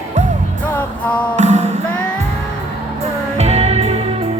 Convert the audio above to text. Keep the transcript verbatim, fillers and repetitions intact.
ก็พอแล้วไง